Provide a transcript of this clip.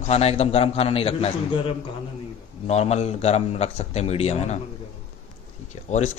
खाना एकदम गर्म खाना नहीं रखना है इसमें, बिल्कुल गर्म खाना नहीं रखना, नॉर्मल गर्म रख सकते हैं, मीडियम है ना, नॉर्मल गर्म। ठीक है। और इसके।